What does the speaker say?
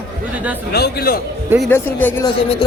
દૂધી 10 9 કિલો. દૂધી 10 રૂપિયા કિલો છે મિત્રો.